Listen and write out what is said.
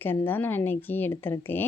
தான் நான் இன்றைக்கி எடுத்திருக்கேன்.